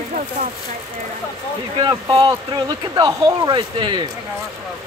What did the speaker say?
He's gonna fall through. Look at the hole right there.